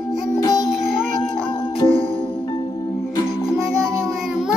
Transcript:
And make her heart open. Am I the only one?